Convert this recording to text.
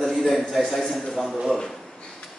The leader in sight centers around the world.